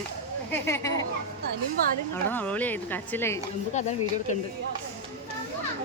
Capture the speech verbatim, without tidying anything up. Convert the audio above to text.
അവിടെ നളോളിയായി, കരച്ചിലായി. നമുക്ക് അതാണ് വീഡിയോ എടുക്കണ്ട്.